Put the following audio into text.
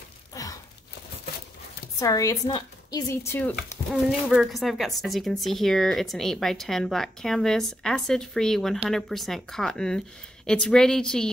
Sorry, it's not easy to maneuver because I've got, as you can see here, it's an 8x10 black canvas, acid-free, 100% cotton. It's ready to